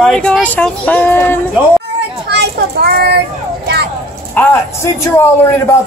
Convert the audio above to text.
Oh my gosh, how fun. A type of bird that... Since you're all learning about